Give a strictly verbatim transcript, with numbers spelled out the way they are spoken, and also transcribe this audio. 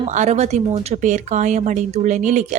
அறுபத்தி மூன்று பேர் காயமடைந்துள்ள நிலையில்.